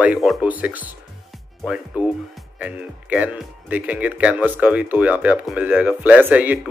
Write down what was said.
Auto 6.2 and can देखेंगे canvas का भी तो यहाँ पे आपको मिल जाएगा। फ्लैश है ये।